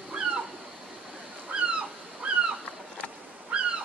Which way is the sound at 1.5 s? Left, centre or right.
Right.